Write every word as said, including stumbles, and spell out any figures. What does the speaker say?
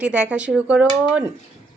দেখা শুরু করুন।